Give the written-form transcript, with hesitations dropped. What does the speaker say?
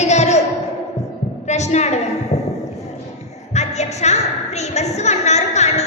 గారు ప్రశ్న అడగండి. అధ్యక్ష, ఫ్రీ బస్సు అన్నారు కానీ.